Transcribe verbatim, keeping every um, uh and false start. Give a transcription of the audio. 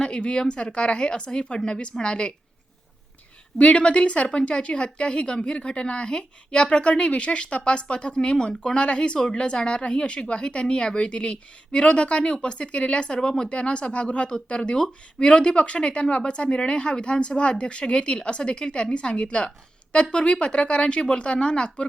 EVM सरकार आहे, असंही फडणवीस म्हणाले. बीडमधील सरपंचाची हत्या ही गंभीर घटना आहे. या प्रकरणी विशेष तपास पथक नेमून कोणालाही सोडलं जाणार नाही, अशी ग्वाही त्यांनी यावेळी दिली. विरोधकांनी उपस्थित केलेल्या सर्व मुद्द्यांना सभागृहात उत्तर देऊ. विरोधी पक्षनेत्यांबाबतचा निर्णय हा विधानसभा अध्यक्ष घेतील, असं देखील त्यांनी सांगितलं. तत्पूर्वी पत्रकारांशी बोलताना नागपूर.